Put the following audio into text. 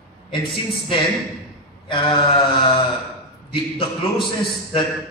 And since then, the closest that